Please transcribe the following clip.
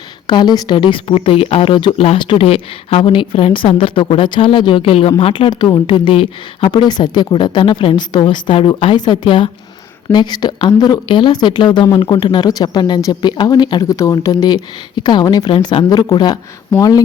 College studies పూర్తయి ఆ రోజు లాస్ట్ డే. అవని ఫ్రెండ్స్ అందరితో కూడా చాలా జోగియల్గా మాట్లాడుతూ ఉంటుంది. అప్పుడే సత్య కూడా తన ఫ్రెండ్స్తో వస్తాడు. హాయ్ సత్య, నెక్స్ట్ అందరూ ఎలా సెటిల్ అవుదాం అనుకుంటున్నారో చెప్పండి అని చెప్పి అవని అడుగుతూ ఉంటుంది. ఇక అవని ఫ్రెండ్స్ అందరూ కూడా మోడలింగ్.